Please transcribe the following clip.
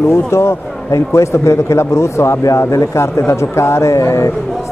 E in questo credo che l'Abruzzo abbia delle carte da giocare.